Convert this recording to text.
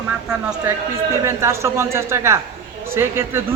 মাথা নষ্ট, এক পিস নেবেন 450 টাকা, সেই ক্ষেত্রে।